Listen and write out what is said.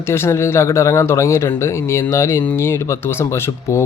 അത്യാവശ്യം നല്ല രീതിയിൽ അകിട് ഇറങ്ങാൻ തുടങ്ങിയിട്ടുണ്ട്. ഇനി എന്നാലും ഇനി ഒരു 10 ദിവസം പശു പോകും.